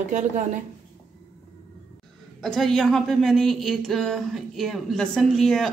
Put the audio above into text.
क्या लगाना है। अच्छा, यहाँ पे मैंने एक लहसुन लिया है।